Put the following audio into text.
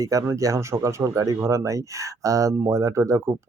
এই কারণে যে এখন সকাল সকাল গাড়ি ঘোড়া নাই, আর ময়লা টয়লা খুব।